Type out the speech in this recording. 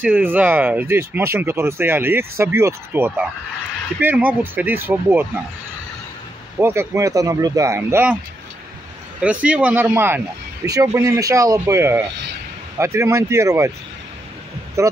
Из-за здесь машин, которые стояли, их собьет кто-то. Теперь могут ходить свободно. Вот как мы это наблюдаем, да? Красиво, нормально. Еще бы не мешало бы отремонтировать.